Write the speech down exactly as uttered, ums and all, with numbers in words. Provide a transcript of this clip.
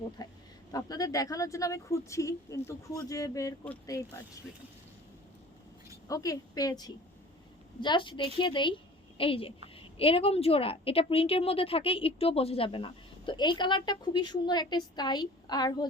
কোথায়? তো আপনাদের দেখানোর জন্য আমি খুঁজছি, কিন্তু খুঁজে বের করতেই পারছি না। ওকে, পেয়েছি। জাস্ট দেখিয়ে দেই। এই যে এরকম জোড়া, এটা প্রিন্টের মধ্যে থাকে, একটুও বোঝা যাবে না। তো এই কালারটা খুবই সুন্দর একটা স্কাই আর।